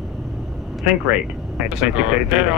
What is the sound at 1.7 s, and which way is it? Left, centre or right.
Speech, centre.